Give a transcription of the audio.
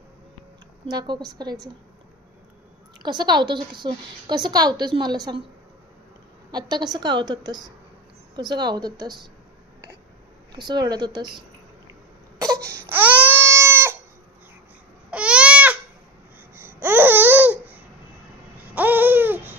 दाखव कसं करायचं. कसं कावतोस, कसं कसं कावतोस मला सांग. आत्ता कसं कावत होतंस, कसं कावत होतंस, कसं ओरडत होतंस?